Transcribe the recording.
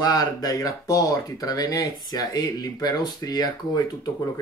Riguarda i rapporti tra Venezia e l'impero austriaco e tutto quello che